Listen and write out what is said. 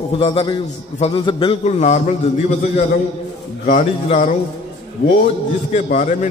खुदा ताला के फजल से बिल्कुल नॉर्मल ज़िंदगी बसर कर रहा हूँ, गाड़ी चला रहा हूँ। वो जिसके बारे में।